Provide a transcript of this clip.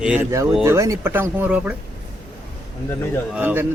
જવું જવાય ને પટામ ખોરું આપણે. અંદર નહીં જવા. અંદર.